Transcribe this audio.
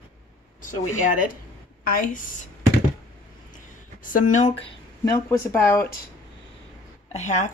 So we added ice, some milk. Milk was about a half.